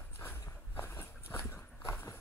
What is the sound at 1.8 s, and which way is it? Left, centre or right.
Horse, left.